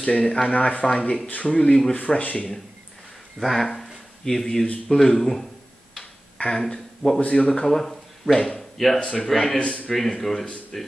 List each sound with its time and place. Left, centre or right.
0.0 s speech: left
2.0 s speech: left
3.3 s a man's voice: centre
6.3 s a sound: left
6.7 s speech: centre
7.3 s speech: left
7.6 s a man's voice: centre